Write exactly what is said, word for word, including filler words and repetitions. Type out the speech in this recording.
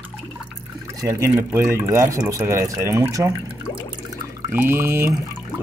Si alguien me puede ayudar, se los agradeceré mucho. Y